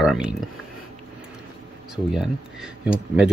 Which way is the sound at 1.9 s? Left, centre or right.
Centre.